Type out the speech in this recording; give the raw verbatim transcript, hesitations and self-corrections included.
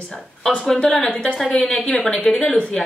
Os cuento la notita esta que viene aquí, me pone: querida Lucía,